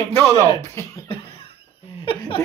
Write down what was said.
No.